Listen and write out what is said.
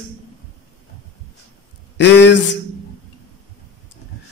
Is.